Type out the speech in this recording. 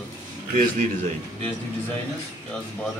Paisley design. Paisley design حظ، یہِ چھُ آز بازر۔